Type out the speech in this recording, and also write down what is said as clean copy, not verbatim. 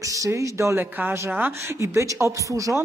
Przyjść do lekarza i być obsłużonym.